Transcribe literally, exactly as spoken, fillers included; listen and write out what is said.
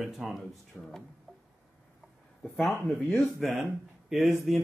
Brentano's term. The fountain of youth, then, is the